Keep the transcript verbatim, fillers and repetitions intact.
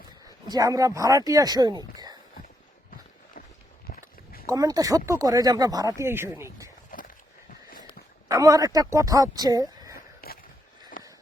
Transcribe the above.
যে আমরা ভাড়াটিয়া সৈনিক। কমেন্টটা সত্য করে যে আমরা ভাড়াটিয়াই সৈনিক। আমার একটা কথা হচ্ছে।